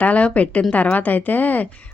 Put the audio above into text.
పెట్టిన తర్వాత అయితే.